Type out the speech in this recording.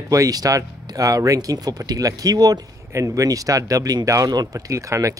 Where you start ranking for particular keyword, and when you start doubling down on particular kind of